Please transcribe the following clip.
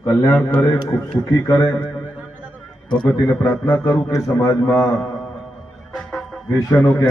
કલ્યાણ કરે, ખૂબ સુખી કરે. ભગવતીને પ્રાર્થના કરું કે સમાજમાં વ્યસનો કે